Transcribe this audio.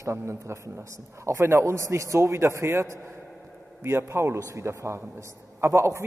Auferstandenen treffen lassen. Auch wenn er uns nicht so widerfährt, wie er Paulus widerfahren ist. Aber auch